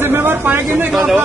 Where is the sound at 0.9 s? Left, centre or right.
Centre.